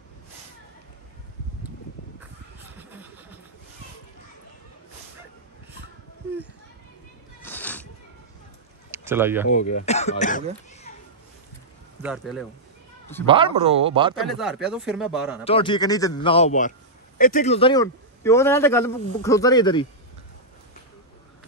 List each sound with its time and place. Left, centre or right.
2.7 s vehicle: centre
7.4 s a sound: centre
8.9 s speech: centre
9.5 s speech: centre
12.0 s speech: centre
13.3 s speech: centre
14.2 s speech: centre
15.4 s a man's voice: centre